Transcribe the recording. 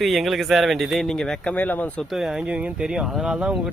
எங்களுக்கு சேர வேண்டியது. நீங்க வெக்கமே இல்லாம அந்த சொத்து வாங்குவீங்கன்னு தெரியும். அதனால தான் உங்ககிட்ட.